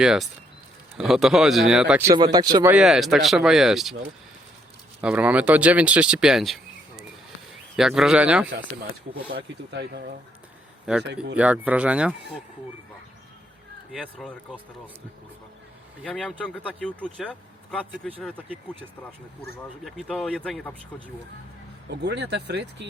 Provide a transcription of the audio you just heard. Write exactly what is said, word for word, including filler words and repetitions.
Jest. O to chodzi, nie? Tak trzeba, tak trzeba jeść, tak trzeba jeść. Dobra, mamy to dziewięć trzydzieści pięć. Jak wrażenia? Czasy, Maćku, chłopaki tutaj no. Jak, jak wrażenia? O kurwa. Jest roller coaster ostry, kurwa. Ja miałem ciągle takie uczucie, w klatce piersiowej takie kucie straszne, kurwa, że jak mi to jedzenie tam przychodziło. Ogólnie te frytki.